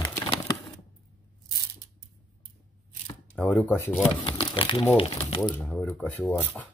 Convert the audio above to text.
Говорю кофеварку. Кофемолку. Боже, говорю кофеварку.